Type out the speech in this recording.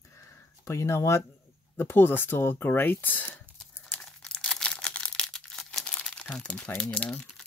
But you know what? The pulls are still great. Can't complain, you know.